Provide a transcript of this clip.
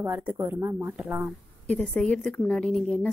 வாரத்துக்கு ஒரு முறை மாட்டலாம். இதை செய்யறதுக்கு முன்னாடி நீங்கள் என்ன